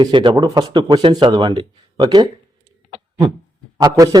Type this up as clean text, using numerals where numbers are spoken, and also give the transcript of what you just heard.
చేసేటప్పుడు first question చదవండి. Okay, ఆ క్వశ్చన్.